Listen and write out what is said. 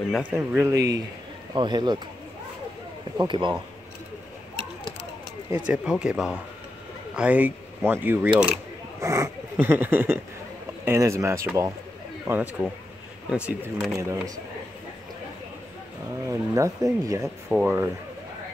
Nothing really. Oh, hey, look. A Pokeball. It's a Pokeball. I want you real. And there's a Master Ball. Oh, that's cool. You don't see too many of those. Nothing yet for.